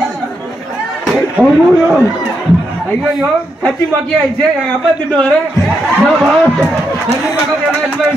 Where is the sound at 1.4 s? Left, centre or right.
Centre.